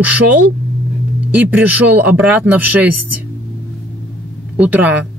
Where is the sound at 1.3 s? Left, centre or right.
Centre.